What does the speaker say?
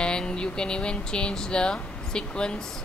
And you can even change the sequence.